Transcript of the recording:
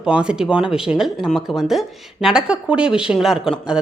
பாசிட்டிவான விஷயங்கள் நமக்கு வந்து நடக்கக்கூடிய விஷயங்களாக இருக்கணும்.